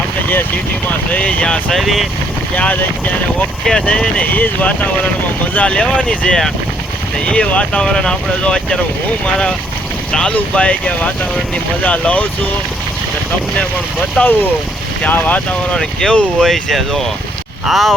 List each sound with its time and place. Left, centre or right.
0.9 s speech: centre
1.7 s speech: centre
3.7 s speech: centre
10.1 s speech: centre
14.2 s speech: centre
15.7 s speech: centre